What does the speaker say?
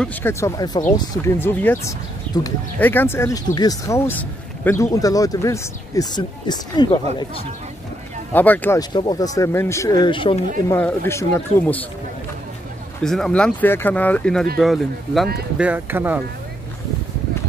Möglichkeit zu haben, einfach rauszugehen, so wie jetzt. Du, ey, ganz ehrlich, du gehst raus, wenn du unter Leute willst, ist überall Action. Aber klar, ich glaube auch, dass der Mensch schon immer Richtung Natur muss. Wir sind am Landwehrkanal in Berlin. Landwehrkanal.